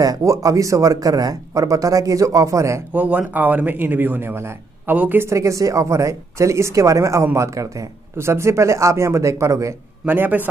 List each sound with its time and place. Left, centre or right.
0.0 s speech: right
2.9 s speech: right
5.2 s speech: right
10.0 s speech: right